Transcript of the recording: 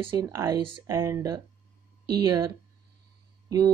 In eyes and ear. You.